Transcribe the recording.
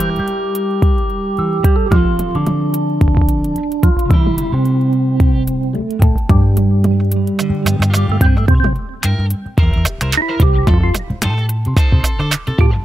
(no speech)